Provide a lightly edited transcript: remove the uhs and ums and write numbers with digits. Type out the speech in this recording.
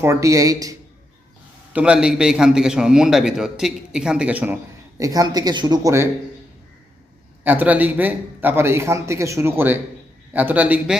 48 তোমরা লিখবে এখান থেকে শোনো, মুন্ডা বিদ্রোহ, ঠিক এখান থেকে শোনো, এখান থেকে শুরু করে এতটা লিখবে, তারপরে এখান থেকে শুরু করে এতটা লিখবে।